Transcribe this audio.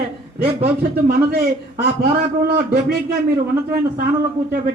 రేపు భవిష్యత్తు మనదే. ఆ పోరాటంలో డెఫినెట్గా మీరు ఉన్నతమైన స్థానంలో కూర్చోబెట్టి.